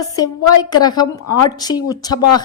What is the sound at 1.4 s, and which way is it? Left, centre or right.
Speech, centre.